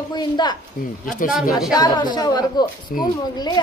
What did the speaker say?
ಮಗುವಿಂದ 16 ವರ್ಷವರೆಗೂ school ಮುಗ್ಲಿ.